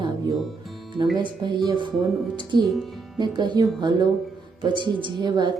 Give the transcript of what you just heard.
આવ્યો. રમેશભાઈએ ફોન ઊંચકીને કહ્યું, "હલો." પછી જે વાત.